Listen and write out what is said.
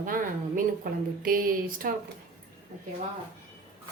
தான் மீன் குழம்பு டேஸ்ட்டாக இருக்கும். ஓகேவா?